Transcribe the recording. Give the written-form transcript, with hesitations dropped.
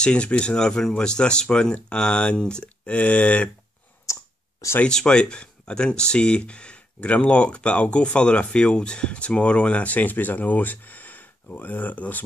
Sainsbury's in Irvine was this one and Sideswipe. I didn't see Grimlock, but I'll go further afield tomorrow on a Sainsbury's I know. There's